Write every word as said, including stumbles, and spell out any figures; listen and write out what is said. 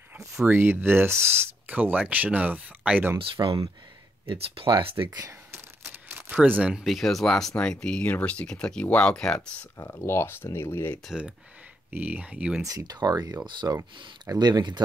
Free this collection of items from its plastic prison because last night the University of Kentucky Wildcats uh, lost in the Elite Eight to the U N C Tar Heels. So I live in Kentucky.